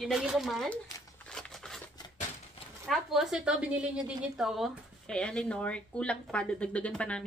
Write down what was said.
Yun lang yung laman. Tapos, ito, binili niya din ito kay Eleanor. Kulang pa, dadagdagan pa namin.